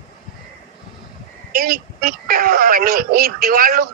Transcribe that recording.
এই দিকটা মানে এই দেওয়াল।